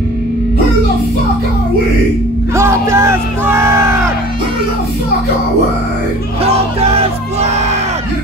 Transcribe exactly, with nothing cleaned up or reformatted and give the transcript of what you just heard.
Who the fuck are we? Cult is Black! Who the fuck are we? Cult is Black!